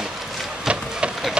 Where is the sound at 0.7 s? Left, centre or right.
Centre.